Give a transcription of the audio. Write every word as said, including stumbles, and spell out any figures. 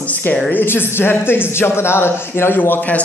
Scary. It just had things jumping out of, you know, you walk past